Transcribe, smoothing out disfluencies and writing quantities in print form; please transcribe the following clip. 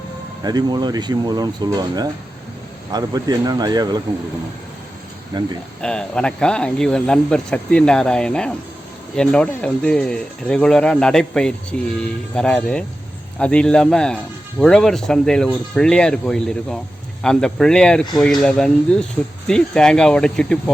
நதி மூலம் ரிஷி மூலம்னு சொல்லுவாங்க. அதை பற்றி என்னென்னு ஐயா விளக்கம் கொடுக்கணும். நன்றி. வணக்கம். அங்கே ஒரு நண்பர் சத்யநாராயணன் என்னோட வந்து ரெகுலராக நடைப்பயிற்சி வராரு. அது இல்லாமல் உழவர் சந்தையில் ஒரு பிள்ளையார் கோயில் இருக்கும். அந்த பிள்ளையார் கோயிலை வந்து சுற்றி தேங்காய் உடைச்சிட்டு.